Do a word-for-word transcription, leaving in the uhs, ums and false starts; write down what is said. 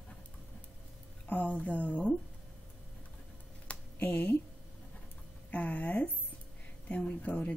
Although, A, as, then we go to